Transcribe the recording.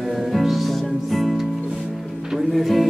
الشمس.